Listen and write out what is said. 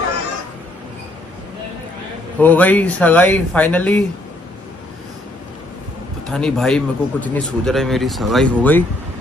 हो गई सगाई फाइनली। पता नहीं भाई मेरे को कुछ नहीं सूझ रहा है, मेरी सगाई हो गई।